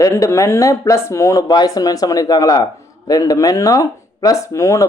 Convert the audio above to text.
2 மென்னு plus 3 பாய்ஸ்ன்னு mention பண்ணியிருக்காங்களா? 2 மென்னும் plus 3.